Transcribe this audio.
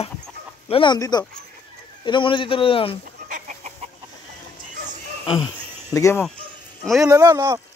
Lanan, dito. Inom muna dito, Lanan. Lagyan mo. Ngayon, Lanan, oh.